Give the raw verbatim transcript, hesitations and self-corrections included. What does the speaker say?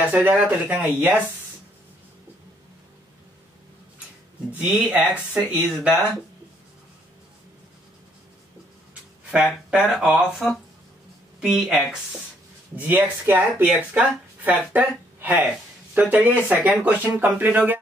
ऐसे हो जाएगा, तो लिखेंगे yes G X is the factor of P X. G X क्या है, पी एक्स का फैक्टर है। तो चलिए second question complete हो गया।